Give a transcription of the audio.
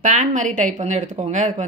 Pan மாதிரி type வந்து எடுத்துக்கோங்க. அதுக்கு